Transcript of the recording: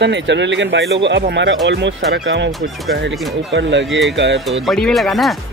नहीं चलो, लेकिन भाई लोगों अब हमारा ऑलमोस्ट सारा काम अब हो चुका है, लेकिन ऊपर लगेगा तो पड़ी में लगाना।